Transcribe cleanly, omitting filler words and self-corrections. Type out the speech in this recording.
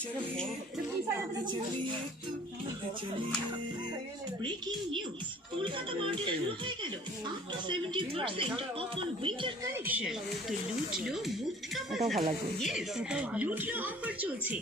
Breaking news, Kolkata মার্টে শুরু হয়ে গেল up to 70% off on winter collection. তো লুট লো মুফত কা। এটাও ভালো লাগছে। ইয়েস, লুট লো অফার চলছে।